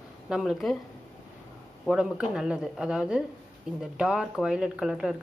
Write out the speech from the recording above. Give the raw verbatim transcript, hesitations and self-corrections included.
நம்மளுக்கு உடம்புக்கு நல்லது. அதாவது இந்த டார்க் வயலட் கலரில் இருக்க.